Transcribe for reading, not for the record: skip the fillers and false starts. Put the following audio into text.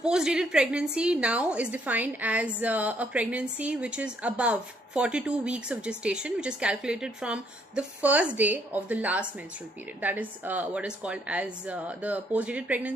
Postdated pregnancy now is defined as a pregnancy which is above 42 weeks of gestation, which is calculated from the first day of the last menstrual period. That is what is called as the postdated pregnancy.